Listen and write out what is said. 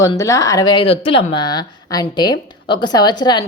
165 ఒత్తులమ్మా. అంటే ఒక సంవత్సరానికి.